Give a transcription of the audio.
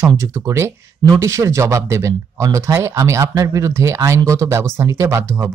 সংযুক্ত করে নোটিশের জবাব দেবেন, অন্যথায় আমি আপনার বিরুদ্ধে আইনগত ব্যবস্থা নিতে বাধ্য হব।